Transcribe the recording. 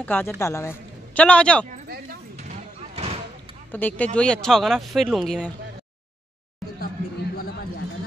गाजर डाला हुआ है। चलो आ जाओ। तो देखते जो ही अच्छा होगा ना फिर लूँगी मैं।